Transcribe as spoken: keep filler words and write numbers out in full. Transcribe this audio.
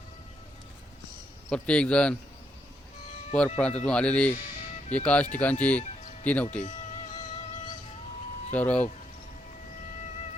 प्रत्येकजण परप्रांतातून आलेले, एकाच ठिकाणचे ते नव्हते. सर्व.